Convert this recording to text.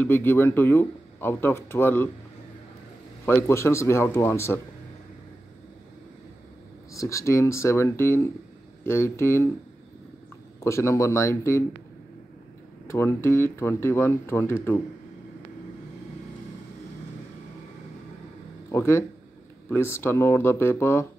Be given to you. Out of 12, 5 questions we have to answer. 16, 17, 18, question number 19, 20, 21, 22. Okay, please turn over the paper.